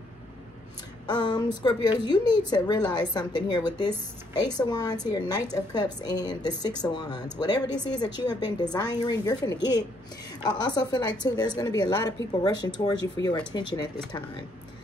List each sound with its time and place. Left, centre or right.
1.0 s a woman's voice: centre